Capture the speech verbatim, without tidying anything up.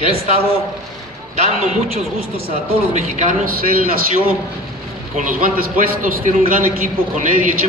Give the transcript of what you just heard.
Que ha estado dando muchos gustos a todos los mexicanos. Él nació con los guantes puestos, tiene un gran equipo con Eddie.